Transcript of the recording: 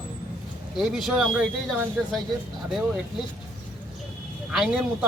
এই বিষয়ে আমরা এটাই জানাতে চাই যে তাদেরও এটলিস্ট আইনের মোতাবেক।